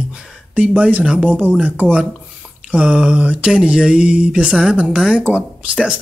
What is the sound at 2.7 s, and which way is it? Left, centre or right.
Speech, centre.